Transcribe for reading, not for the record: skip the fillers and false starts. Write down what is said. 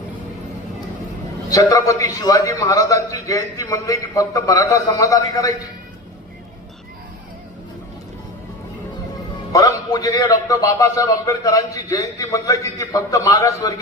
छत्रपती शिवाजी महाराजांची जयंती म्हणले की फक्त मराठा समाजाने करायची. परमपूजनीय डॉक्टर बाबासाहेब आंबेडकरांची जयंती म्हणलं की ती फक्त मागासवर्गीय.